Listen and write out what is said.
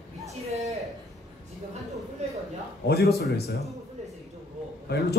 위치를 지금 한쪽으로 쏠려 있거든요. 어디로 쏠려 있어요? 이쪽으로 쏠려 있어요. 이쪽으로. 아, 일로.